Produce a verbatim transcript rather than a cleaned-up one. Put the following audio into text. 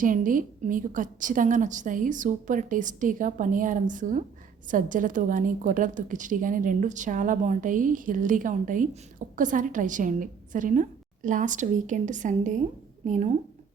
చేయండి, మీకు ఖచ్చితంగా నచ్చుతాయి. సూపర్ టేస్టీగా పనియారమ్స్ సజ్జలతో కానీ కొర్రలతో కిచిడి కానీ రెండు చాలా బాగుంటాయి, హెల్తీగా ఉంటాయి. ఒక్కసారి ట్రై చేయండి, సరేనా? Last weekend Sunday నేను.